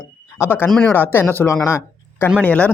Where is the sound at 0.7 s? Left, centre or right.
Centre.